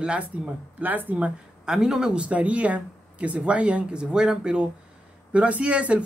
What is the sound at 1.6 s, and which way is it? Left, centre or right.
Speech, centre.